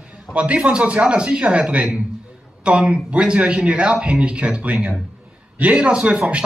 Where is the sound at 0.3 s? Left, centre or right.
Right.